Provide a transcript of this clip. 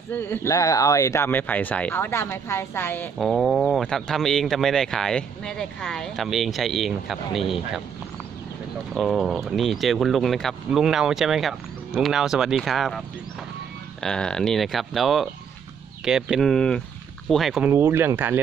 ซื้อ แล้วเอาไอ้ด้ามไม้ไผ่ใส่ เอาด้ามไม้ไผ่ใส่ โอ้ทำเองแต่ไม่ได้ขาย ไม่ได้ขาย ทำเองใช้เองครับนี่ครับ โอ้นี่เจอคุณลุงนะครับ ลุงเนาใช่ไหมครับ ลุงเนาสวัสดีครับ นี่นะครับ แล้วแกเป็นผู้ให้ความรู้เรื่องฐานเรียน